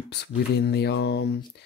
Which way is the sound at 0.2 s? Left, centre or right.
Left.